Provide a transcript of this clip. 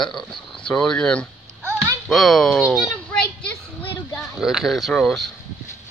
Throw it again. Oh, I'm Whoa. gonna break this little guy. Okay, throw it.